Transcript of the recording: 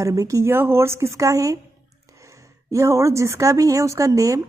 में कि यह हॉर्स किसका है, यह हॉर्स जिसका भी है उसका नेम।